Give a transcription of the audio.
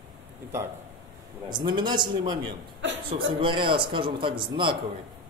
Итак, знаменательный момент, собственно говоря, скажем так, знаковый.